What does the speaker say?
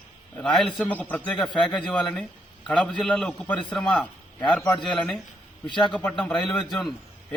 రాయలసీమకు ప్రత్యేక ప్యాకేజీ ఇవ్వాలని, కడప జిల్లాలో ఉక్కు పరిశ్రమ ఏర్పాటు చేయాలని, విశాఖపట్నం రైల్వే జోన్.